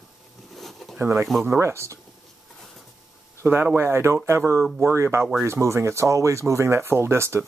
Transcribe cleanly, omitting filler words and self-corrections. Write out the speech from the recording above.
And then I can move him the rest. So that way I don't ever worry about where he's moving. It's always moving that full distance.